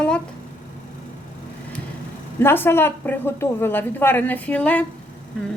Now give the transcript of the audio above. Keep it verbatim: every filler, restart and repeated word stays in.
Салат. На салат приготовила відварене філе.